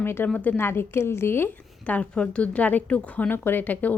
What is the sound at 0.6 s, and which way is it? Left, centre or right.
Speech, left.